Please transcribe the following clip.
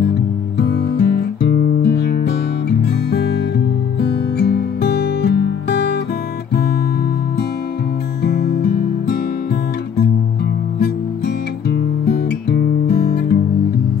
(no speech)